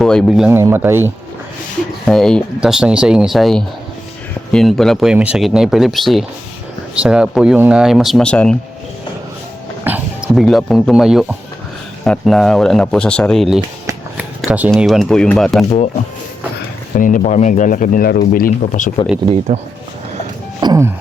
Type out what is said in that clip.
Ay biglang naimatay. Ay, tas nang isay-isay. Yun pala po ay may sakit na epilepsy. Saka po yung nahimasmasan, bigla pong tumayo at nawala na po sa sarili. Tapos iniwan po yung bata po. Kanina pa kami naglalakad nila Rubilin, papasok pala ito dito.